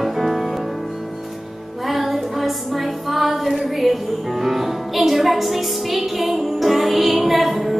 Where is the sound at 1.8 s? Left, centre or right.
Centre.